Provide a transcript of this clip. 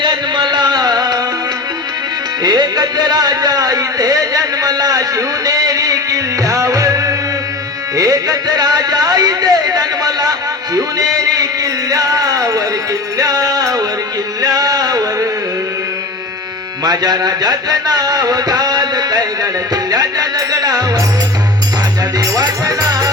जन्मला, एकच राजा इथे जन्मला शिवनेरी किल्ल्यावर. एकच राजा इथे जन्मला शिवनेरी किल्ल्यावर, किल्ल्यावर, किल्ल्यावर. माझ्या राजाचं नाव गाजतय गड किल्ल्याच्या दगडावर. माझ्या देवाचं नाव.